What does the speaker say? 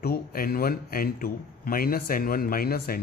2 n1 n2 minus n1 minus n.